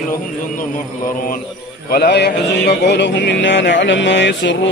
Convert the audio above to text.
لهم جند محضرون. ولا يحزنك قولهم إنا نعلم ما يسرون.